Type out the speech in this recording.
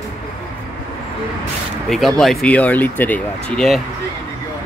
Wake up life early today, watch it there.